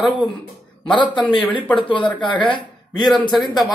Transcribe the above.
மரத்தன்மையை வெளிப்படுத்துவதற்காக வீரம் செறிந்த.